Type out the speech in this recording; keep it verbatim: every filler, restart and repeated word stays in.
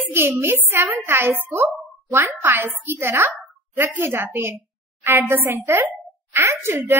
इस गेम में seven tiles को वन पाइल्स की तरह रखे जाते हैं at the center and children.